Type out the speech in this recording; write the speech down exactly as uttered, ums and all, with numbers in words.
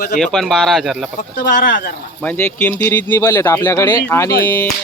हे पण बारा हजारला फक्त. फक्त बारा हजारला. म्हणजे किमती रिजनेबल आहेत आपल्याकडे. आणि.